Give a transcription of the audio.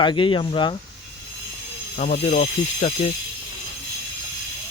আগেই আমরা আমাদের অফিসটাকে।